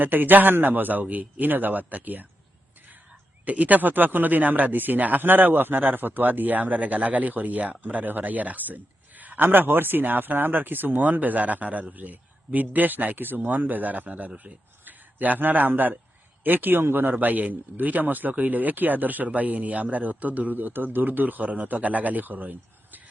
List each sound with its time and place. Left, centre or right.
0.0 s speech: right
3.4 s speech: right